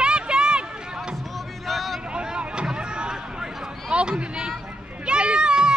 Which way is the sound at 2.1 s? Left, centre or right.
Right.